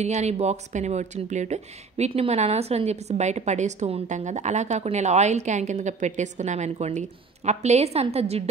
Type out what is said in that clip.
Biryani box పైన వచ్చిన plate, వీటిని మనం అనవసరం అని చెప్పేసి బయట పడేస్తూ ఉంటాం కదా. అలా కాకుండా ఇలా ఆయిల్ can కింద పెట్టేసుకున్నాం అనుకోండి, ఆ ప్లేస్ అంతా జిడ్డు.